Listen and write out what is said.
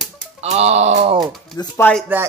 Oh, despite that